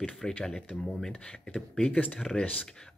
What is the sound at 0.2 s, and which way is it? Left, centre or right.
Speech, centre.